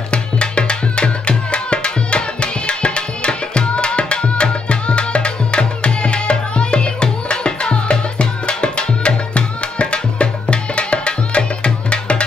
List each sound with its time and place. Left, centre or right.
0.1 s music: left